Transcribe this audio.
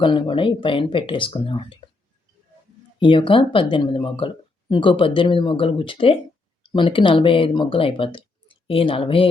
మొగ్గలను కూడా ఈ పైన పెట్టేసుకుందామండి. ఈ యొక్క 18 మొగ్గలు, ఇంకో 18 మొగ్గలు గుచ్చితే మనకి 45 మొగ్గలు అయిపోతాయి. ఈ 45.